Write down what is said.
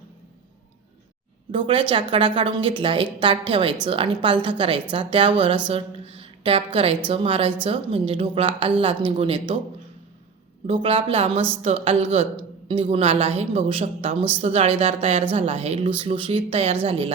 ढोकळ्याच्या कडा काढून घेतला, एक ताट ठेवायचं आणि पालथा करायचा, त्यावर असं टॅप करायचं, मारायचं, म्हणजे ढोकळा अल्लात निघून येतो. ढोकळा आपला मस्त अलगद निघून आला आहे, बघू शकता मस्त जाळीदार तयार झाला आहे, लुसलुशीत तयार झालेला.